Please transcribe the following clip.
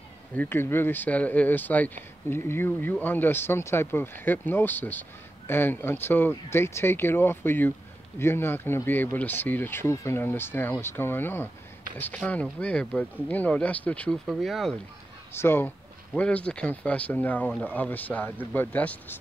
You could really say it's like you under some type of hypnosis, and until they take it off of you, you're not going to be able to see the truth and understand what's going on. It's kind of weird, but you know, that's the truth of reality. So what is the confessor now on the other side? But that's